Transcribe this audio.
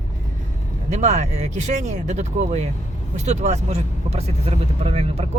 Нема кишені додаткової. Ось тут вас можуть попросити зробити паралельну парковку.